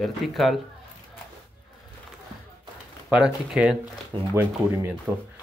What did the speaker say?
Vertical para que quede un buen cubrimiento.